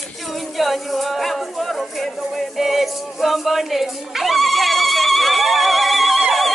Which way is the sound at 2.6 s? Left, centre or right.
Centre.